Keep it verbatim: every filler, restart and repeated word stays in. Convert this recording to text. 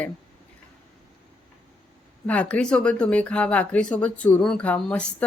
भाकरीसोबत तुम्ही खा, भाकरीसोबत चुरून खा, मस्त.